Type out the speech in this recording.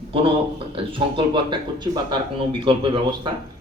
কোনো সংকল্প একটা করছি বা তার কোনো বিকল্প ব্যবস্থা।